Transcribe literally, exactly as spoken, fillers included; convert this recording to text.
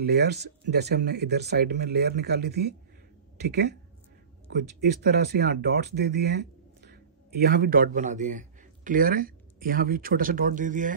Layers, जैसे हमने इधर साइड में लेयर निकाली थी, ठीक है, कुछ इस तरह से यहाँ डॉट्स दे दिए हैं, यहाँ भी डॉट बना दिए हैं, क्लियर है, यहाँ भी छोटा सा डॉट दे दिया है।